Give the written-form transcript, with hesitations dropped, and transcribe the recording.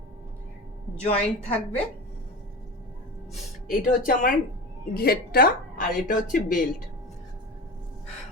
Joint থাকবে। এটা হচ্ছে আমার ঘেরটা আর এটা হচ্ছে বেল্ট।